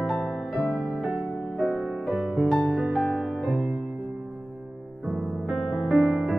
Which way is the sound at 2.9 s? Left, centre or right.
Centre.